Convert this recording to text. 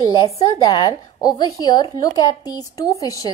Lesser than, over here look at these two fishes.